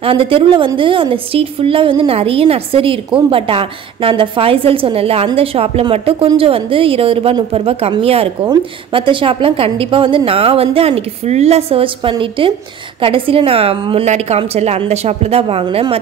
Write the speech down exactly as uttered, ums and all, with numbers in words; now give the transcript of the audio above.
அந்த தெருவில் வந்து அந்த ஸ்ட்ரீட் ஃபுல்லாக வந்து நிறைய நர்சரி இருக்கும். பட் நான் அந்த ஃபைசல் சொன்னேன்ல, அந்த ஷாப்பில் மட்டும் கொஞ்சம் வந்து இருபது ரூபா முப்பது ரூபா கம்மியாக இருக்கும். மற்ற ஷாப்லாம் கண்டிப்பாக வந்து நான் வந்து அன்றைக்கி ஃபுல்லாக சர்ச் பண்ணிவிட்டு கடைசியில் நான் முன்னாடி காமிச்சல அந்த ஷாப்பில் தான் வாங்கினேன்.